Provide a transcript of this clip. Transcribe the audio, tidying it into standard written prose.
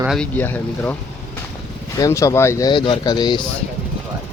આવી ગયા છે મિત્રો. કેમ છો ભાઈ? જય દ્વારકાધીશ.